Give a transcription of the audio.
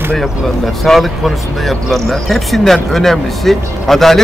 Yapılanlar, sağlık konusunda yapılanlar, hepsinden önemlisi adalet.